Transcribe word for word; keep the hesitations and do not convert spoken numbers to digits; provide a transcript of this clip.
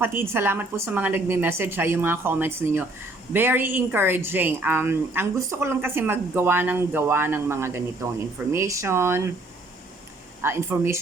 Kapatid, salamat po sa mga nagme-message ha, yung mga comments ninyo. Very encouraging. Um, ang gusto ko lang kasi maggawa ng gawa ng mga ganitong information, uh, information.